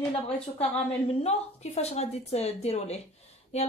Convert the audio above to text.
الا بغيتو كراميل منه كيفاش غادي تديروا ليه. يلا.